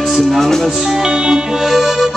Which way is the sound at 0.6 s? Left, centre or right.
Centre.